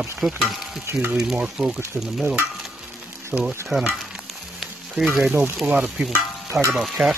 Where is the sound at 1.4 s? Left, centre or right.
Centre.